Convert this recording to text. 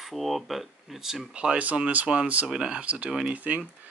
Before, but it's in place on this one, so we don't have to do anything.